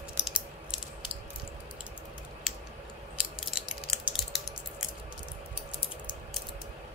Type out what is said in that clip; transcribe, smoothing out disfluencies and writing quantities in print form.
(no speech)